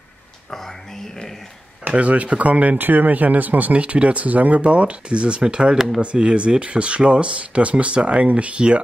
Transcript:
Oh nee, ey. Also ich bekomme den Türmechanismus nicht wieder zusammengebaut. Dieses Metallding, was ihr hier seht fürs Schloss, das müsste eigentlich hier